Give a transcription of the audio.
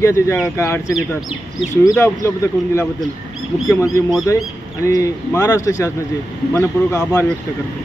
ज्या काय अडचणी येतात ती सुविधा उपलब्ध करून दिल्याबद्दल मुख्यमंत्री महोदय आणि महाराष्ट्र शासनाचे मनपूर्वक आभार व्यक्त करतो.